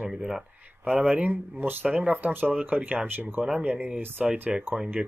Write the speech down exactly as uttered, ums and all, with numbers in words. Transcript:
نمی‌دونن. بنابراین مستقیم رفتم سراغ کاری که همیشه می‌کنم، یعنی سایت.